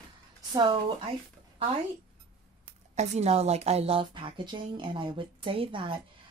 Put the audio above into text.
So I, as you know, like I love packaging, and I would say that